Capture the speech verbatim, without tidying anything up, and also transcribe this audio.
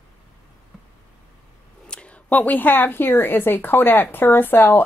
What we have here is a Kodak Carousel.